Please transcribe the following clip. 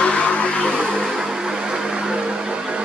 (no speech)